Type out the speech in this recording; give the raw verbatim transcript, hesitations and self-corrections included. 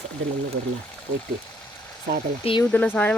ഇതിനൊന്ന് കൊടുന്ന പോയിട്ട് സാധനം. തീ ഊതുന്ന സാധനം.